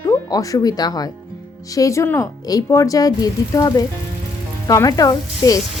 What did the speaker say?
একটু অসুবিধা হয়। সেই জন্য এই পর্যায়ে দিয়ে দিতে হবে টমেটোর পেস্ট।